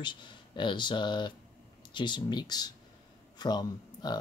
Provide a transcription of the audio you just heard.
As Jason Meeks from